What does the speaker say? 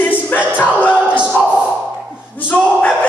His mental world is off. So every